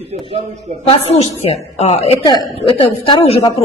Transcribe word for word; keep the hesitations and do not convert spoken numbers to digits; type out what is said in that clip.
Послушайте, это, это второй уже вопрос.